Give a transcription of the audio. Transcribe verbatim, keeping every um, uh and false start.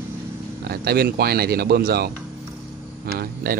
Đấy, tay bên quay này thì nó bơm dầu. Đấy, đây.